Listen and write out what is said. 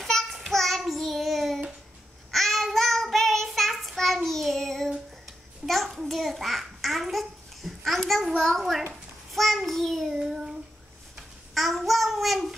Fast from you. I roll very fast from you. Don't do that. I'm the roller from you. I'm rolling.